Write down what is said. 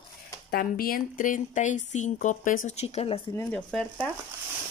También 35 pesos, chicas, las tienen de oferta.